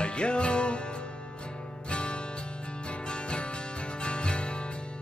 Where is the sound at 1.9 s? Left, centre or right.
Left.